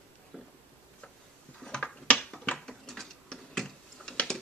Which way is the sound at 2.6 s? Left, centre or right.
Centre.